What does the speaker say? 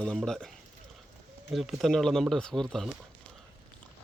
നമ്മുടെ ഗ്രൂപ്പിൽ തന്നെയുള്ള നമ്മുടെ സുഹൃത്താണ്.